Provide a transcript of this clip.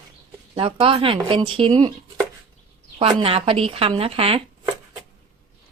แล้วก็หั่นเป็นชิ้น ความหนาพอดีคำนะคะ